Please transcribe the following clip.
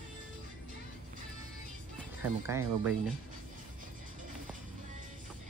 Thêm một cái LB nữa.